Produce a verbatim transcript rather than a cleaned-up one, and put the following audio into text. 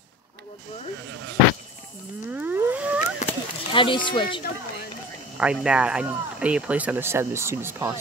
How do you switch? I'm mad. I need, I need to place on the seven as soon as possible.